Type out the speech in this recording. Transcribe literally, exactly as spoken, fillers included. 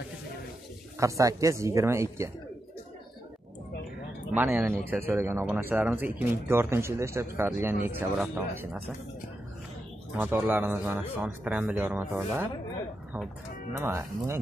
qirq sakkiz yigirma ikki. Mana yana Nexia so'ragan obunachilarimizga ikki ming to'rtinchi yilda ishlab chiqarilgan Nexia bir avtomashinasi. Motorlarimiz mana Sonic Tramblyor motorlar. Hop, nima bunga?